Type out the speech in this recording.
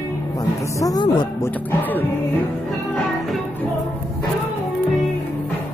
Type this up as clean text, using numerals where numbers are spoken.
Pantesan buat bocah kecil.